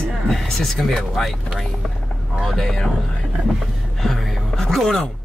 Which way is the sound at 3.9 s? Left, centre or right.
Centre.